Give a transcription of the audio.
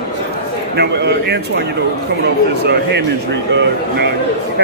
Now, Antoine, you know, coming off his hand injury, now.